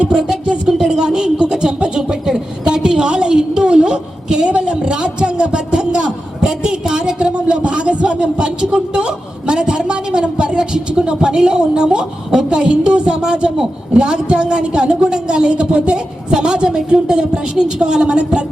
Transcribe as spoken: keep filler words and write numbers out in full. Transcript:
Protect చేసుకుంటాడు కానీ ఇంకొక చెంప చూపెట్టాడు. కాబట్టి వాళ్ళ హిందువులు కేవలం రాజ్యాంగబద్ధంగా ప్రతి కార్యక్రమంలో భాగస్వామ్యం పంచుకుంటూ మన ధర్మాన్ని మనం పరిరక్షించుకున్న పనిలో ఉన్నాము. ఒక హిందూ సమాజము రాజ్యాంగానికి అనుగుణంగా లేకపోతే సమాజం ఎట్లుంటుందో ప్రశ్నించుకోవాలి మనం.